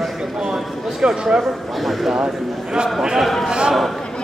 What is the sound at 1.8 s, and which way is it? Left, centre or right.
Speech, centre.